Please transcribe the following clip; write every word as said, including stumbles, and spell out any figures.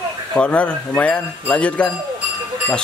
Corner lumayan, lanjutkan.